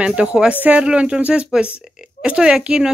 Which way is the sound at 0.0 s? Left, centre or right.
Centre.